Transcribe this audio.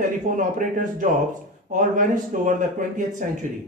Telephone operators' jobs all vanished over the 20th century.